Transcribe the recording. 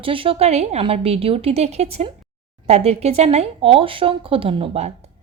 সহকারে আমার ভিডিওটি দেখেছেন তাদেরকে জানাই অসংখ্য ধন্যবাদ।